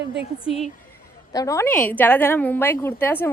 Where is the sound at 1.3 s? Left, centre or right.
Centre.